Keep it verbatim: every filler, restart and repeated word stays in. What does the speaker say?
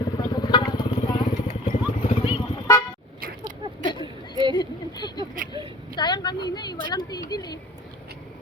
Sayang kanina eh, walang tigil eh.